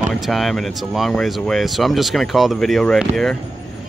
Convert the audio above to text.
Long time, and it's a long ways away, so I'm just going to call the video right here.